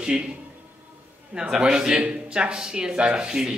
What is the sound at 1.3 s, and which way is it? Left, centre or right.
Speech, centre.